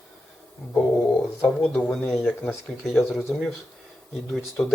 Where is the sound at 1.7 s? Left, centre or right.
Centre.